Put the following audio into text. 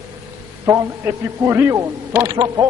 των Επικουρίων, των σοφών.